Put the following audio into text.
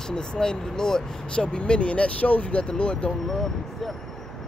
The slain of the Lord shall be many. And that shows you that the Lord don't love himself.